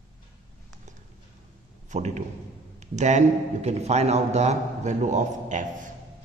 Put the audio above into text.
42. Then you can find out the value of F.